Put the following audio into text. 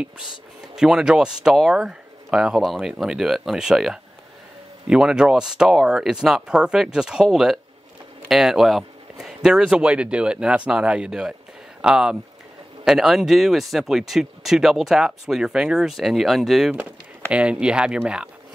If you want to draw a star, well, hold on, let me do it. Let me show you. You want to draw a star, it's not perfect, just hold it, and well, there is a way to do it, and that's not how you do it. An undo is simply two double taps with your fingers, and you undo, and you have your map.